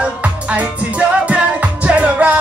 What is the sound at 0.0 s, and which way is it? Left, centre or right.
Music, centre.